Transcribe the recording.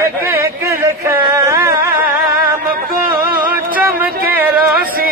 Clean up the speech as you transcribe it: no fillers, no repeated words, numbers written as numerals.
ہک ہک زخم کوں چم کے روسی۔